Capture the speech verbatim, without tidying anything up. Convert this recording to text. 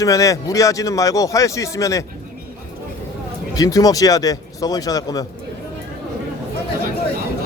있으면 해. 무리하지는 말고 할 수 있으면 해. 빈틈없이 해야 돼. Submission 할 거면.